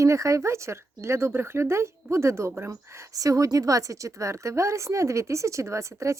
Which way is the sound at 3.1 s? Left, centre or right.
Right.